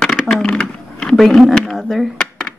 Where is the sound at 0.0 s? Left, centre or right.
Centre.